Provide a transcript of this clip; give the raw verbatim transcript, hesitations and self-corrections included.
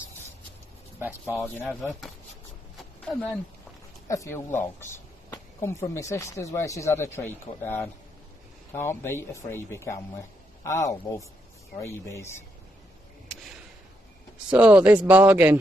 Best bargain ever. And then a few logs. Come from my sister's where she's had a tree cut down. Can't beat a freebie, can we? I love freebies. So this bargain.